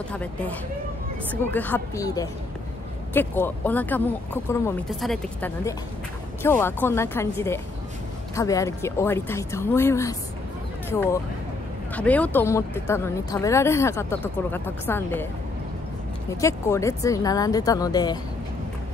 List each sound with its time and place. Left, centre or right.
0.1 s speech: centre
16.3 s speech: centre